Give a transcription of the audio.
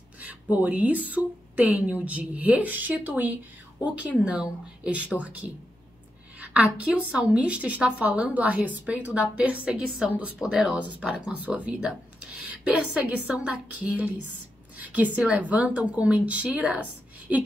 Por isso tenho de restituir o que não extorqui. Aqui o salmista está falando a respeito da perseguição dos poderosos para com a sua vida. Perseguição daqueles que se levantam com mentiras e